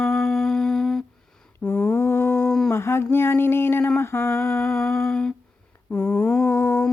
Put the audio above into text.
ఓం మహాజ్ఞానినే నమః. ఓం.